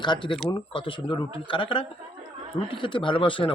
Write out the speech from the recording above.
খাচ্ছি, দেখুন কত সুন্দর রুটি। কারা কারা রুটি খেতে ভালোবাসেন?